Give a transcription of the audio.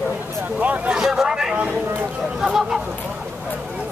Is it running?